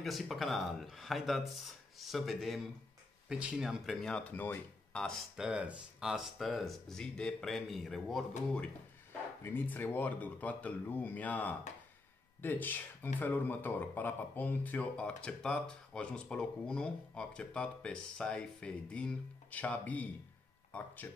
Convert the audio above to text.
Găsit pe canal! Haideți să vedem pe cine am premiat noi astăzi. Astăzi, zi de premii, reward-uri. Primiți reward-uri toată lumea. Deci, în felul următor, Parapa Ponțio a acceptat, a ajuns pe locul 1, a acceptat pe Saifedin Chabi.